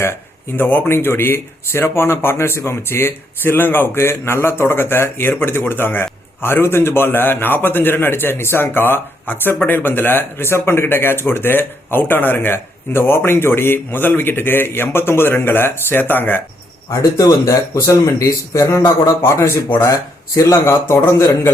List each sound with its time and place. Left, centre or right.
0.5 s speech: left
16.9 s speech: left
19.9 s speech: left